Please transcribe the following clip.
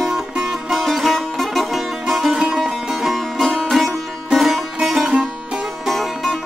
(no speech)